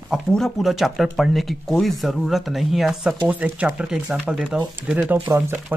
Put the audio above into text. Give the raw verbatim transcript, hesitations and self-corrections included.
अब पूरा पूरा चैप्टर पढ़ने की कोई ज़रूरत नहीं है। सपोज एक चैप्टर के एग्जांपल देता हूँ दे देता हूँ। फॉर।